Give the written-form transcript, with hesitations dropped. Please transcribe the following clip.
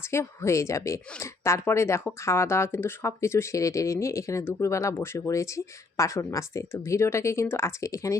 আজকে হয়ে যাবে। তারপরে দেখো খাওয়া দাওয়া কিন্তু সব কিছু সেরে টেরে নিয়ে এখানে দুপুরবেলা বসে পড়েছি বাসন মাজতে। তো ভিডিওটাকে কিন্তু আজকে এখানেই।